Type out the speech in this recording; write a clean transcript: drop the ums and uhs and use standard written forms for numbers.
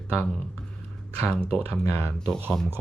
ตั้ง ข้างโต๊ะทำงานโต๊ะคอม